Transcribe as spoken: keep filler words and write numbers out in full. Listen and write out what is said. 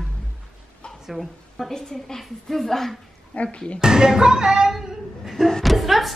So. Und ich zähle erstes das an. Okay. Wir kommen! Es rutscht.